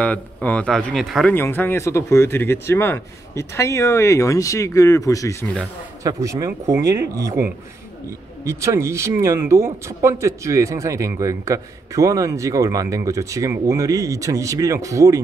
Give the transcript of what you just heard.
나중에 다른 영상에서도 보여드리겠지만 이 타이어의 연식을 볼 수 있습니다. 자, 보시면 0120, 2020년도 첫 번째 주에 생산이 된 거예요. 그러니까 교환한 지가 얼마 안 된 거죠. 지금 오늘이 2021년 9월이니까.